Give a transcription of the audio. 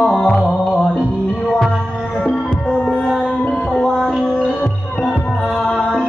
ชีวัน เธอเหมือนสวรรค์ประทาน